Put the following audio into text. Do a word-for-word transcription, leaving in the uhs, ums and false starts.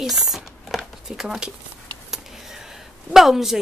Isso. Ficam aqui. Bom, gente.